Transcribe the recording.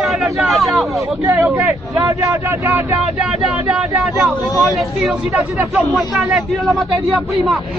Ya. Ok. Ya. Tengo el estilo, sin así de flow, muestra el estilo, la materia prima.